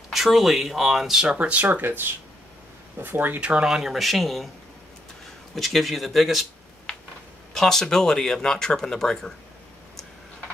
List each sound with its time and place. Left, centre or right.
0.1 s speech: centre
1.2 s speech: right
1.8 s speech: right
3.3 s speech: right
3.6 s speech: centre
5.5 s speech: centre
7.5 s speech: centre